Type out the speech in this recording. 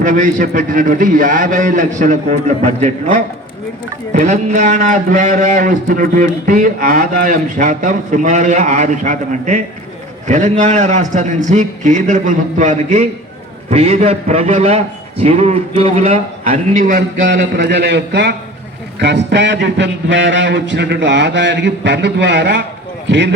ప్రవేశపెట్టినటువంటి 50 లక్షల కోట్ల బడ్జెట్లో తెలంగాణ ద్వారా వస్తున్నటువంటి ఆదాయం శాతం సుమారుగా 6% అంటే తెలంగాణ రాష్ట్రం నుంచి కేంద్ర ప్రభుత్వానికి పేద ప్రజల, చిరు ఉద్యోగుల, అన్ని వర్గాల ప్రజల యొక్క కష్టార్జితం ద్వారా వచ్చినటువంటి ఆదాయానికి పన్ను ద్వారా కేంద్ర.